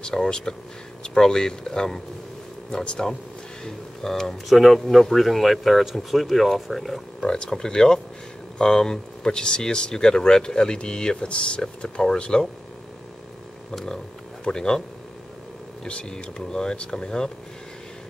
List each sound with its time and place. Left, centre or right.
0.0 s speech: centre
7.2 s speech: centre
13.7 s speech: centre
15.8 s speech: centre